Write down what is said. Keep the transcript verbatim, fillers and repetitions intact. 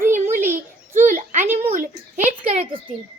ही मुली चूल आणि मूल हेच करत असतील.